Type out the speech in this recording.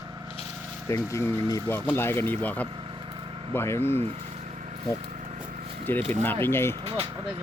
แต่จริงๆหนีบบอกมันหลายก็หนีบบอกครับ บ่ให้มันหก จะได้เป็นหมากใหญ่ เอาได้